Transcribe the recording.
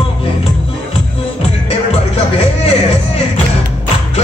Everybody clap your hands.